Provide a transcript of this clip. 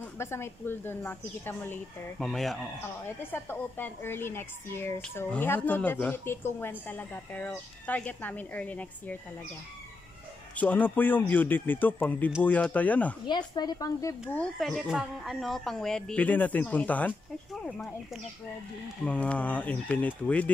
Basta may pool doon, makikita mo later. Mamaya, oo. Oh, it is set to open early next year. So, we have no talaga? Definite date kung when talaga, pero target namin early next year talaga. So ano po yung view deck nito? Pang debut yata yan ah. Yes, pwede pang debut, pwede pang ano, pang wedding. Pwede natin puntahan? For sure, mga intimate wedding. Mga intimate wedding.